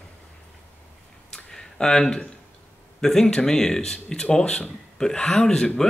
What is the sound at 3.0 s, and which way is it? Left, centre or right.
Speech, centre.